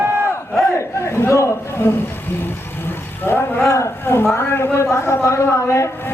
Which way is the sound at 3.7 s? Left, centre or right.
Left.